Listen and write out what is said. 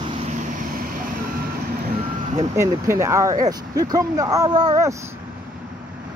Them independent IRS. Here come the IRS.